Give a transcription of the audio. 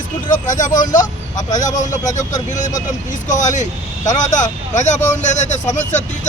తీసుకుంటారో ప్రజాభవన్లో, ఆ ప్రజాభవన్లో ప్రతి ఒక్కరు వినతి పత్రం తీసుకోవాలి. తర్వాత ప్రజాభవన్లో ఏదైతే సమస్య తీర్చ.